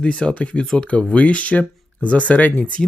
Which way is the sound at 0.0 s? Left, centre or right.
Centre.